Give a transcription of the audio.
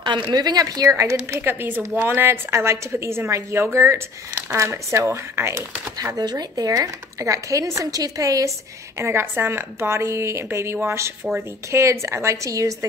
Moving up here, I did pick up these walnuts. I like to put these in my yogurt, so I have those right there. I got Kaedyn some toothpaste, and I got some body and baby wash for the kids. I like to use the